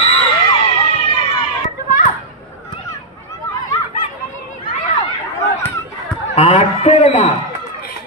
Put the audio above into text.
அற்புதமா.